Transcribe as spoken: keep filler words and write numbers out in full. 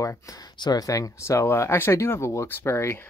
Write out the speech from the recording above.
Sort of thing. So uh, actually, I do have a Wilkes-Barre.